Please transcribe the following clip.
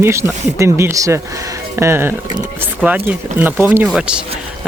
Смішно, і тим більше в складі наповнювач.